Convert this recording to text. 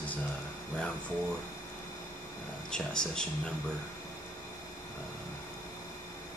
Is round 4, chat session number.